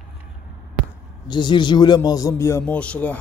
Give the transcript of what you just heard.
Cizîr jî hûle mezin biye maşallah.